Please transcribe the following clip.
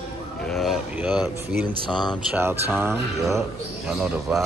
Yup. Feeding time, chow time. Yup. Y'all know the vibe.